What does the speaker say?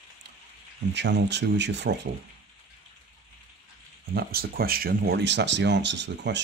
And channel 2 is your throttle. And that was the question, or at least that's the answer to the question.